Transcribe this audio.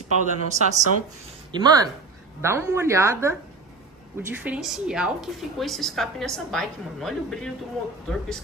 Da nossa ação. E, mano, dá uma olhada o diferencial que ficou esse escape nessa bike, mano. Olha o brilho do motor com o